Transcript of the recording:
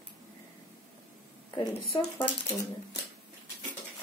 Колесо фортуны.